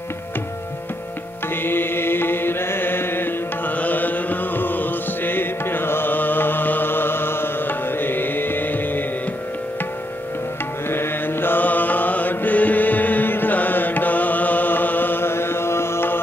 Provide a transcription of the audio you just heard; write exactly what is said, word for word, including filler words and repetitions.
तेरे भरोसे प्यारे मैं लाड लडाया।